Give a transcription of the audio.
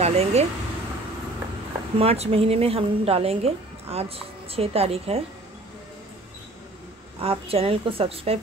डालेंगे, मार्च महीने में हम डालेंगे। आज 6 तारीख है। आप चैनल को सब्सक्राइब।